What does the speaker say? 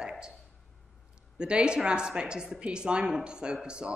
The data aspect is the piece I want to focus on.